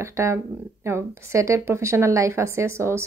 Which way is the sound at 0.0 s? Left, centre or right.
Right.